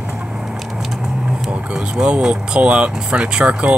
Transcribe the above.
If all goes well, we'll pull out in front of Charcoal.